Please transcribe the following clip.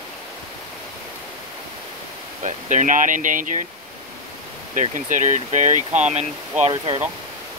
But they're not endangered. They're considered very common water turtle.